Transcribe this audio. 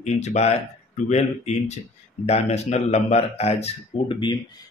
Inch by 12 inch dimensional lumber as wood beam.